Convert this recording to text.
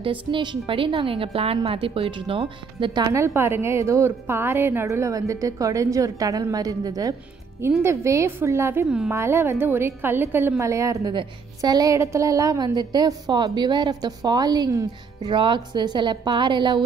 Destination படி நாங்கள் எங்கள் பிளான் மாற்றி போயிட்டுருந்தோம். இந்த டனல் பாருங்கள், ஏதோ ஒரு பாறை நடுவில் வந்துட்டு கொடைஞ்ச ஒரு டனல் மாதிரி இருந்தது. இந்த வே ஃபுல்லாகவே மலை வந்து ஒரே கல் கல் மலையாக இருந்தது. சில இடத்துலலாம் வந்துட்டு beware of the falling rocks, சில பாறையெல்லாம்.